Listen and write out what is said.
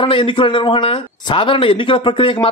ఎన్నికల నిర్వహణ, సాధారణ ఎన్నికల ప్రక్రియకు.